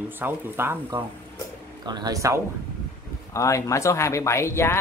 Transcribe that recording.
6 triệu 8 con. Con này hơi xấu. Rồi mã số 277 giá.